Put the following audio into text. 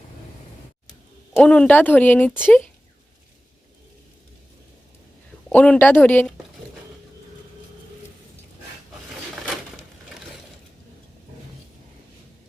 উনুনটা ধরিয়ে নিচ্ছি। উনুনটা ধরিয়ে।